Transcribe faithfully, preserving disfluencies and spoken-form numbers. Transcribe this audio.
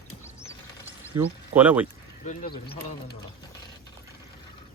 അയ്യോ, കൊല പോയി. പെരുന്നാളാന്നല്ലോടാ.